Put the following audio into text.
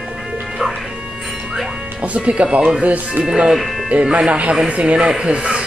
Also pick up all of this, even though it might not have anything in it, because